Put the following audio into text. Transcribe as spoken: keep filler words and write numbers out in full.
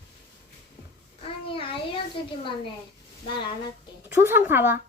아니, 알려주기만 해. 말 안 할게. 초성 봐봐.